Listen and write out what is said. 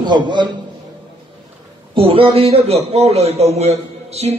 Hồng Ân. Cụ ra đi đã được qua lời cầu nguyện. Xin.